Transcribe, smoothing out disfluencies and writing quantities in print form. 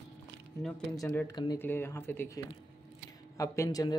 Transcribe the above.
New pin generate करने के लिए यहाँ पे देखिए, आप पिन जनरेट।